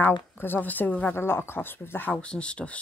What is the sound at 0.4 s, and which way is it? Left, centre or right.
Speech, left.